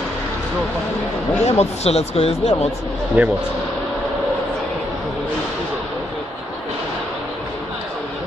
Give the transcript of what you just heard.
No niemoc strzelecko jest niemoc. Niemoc.